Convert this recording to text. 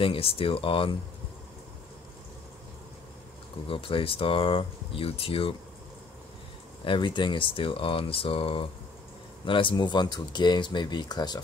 Thing is still on. Google Play Store, YouTube, everything is still on. So now let's move on to games, maybe Clash of